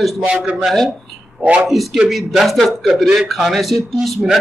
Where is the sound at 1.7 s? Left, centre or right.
Centre.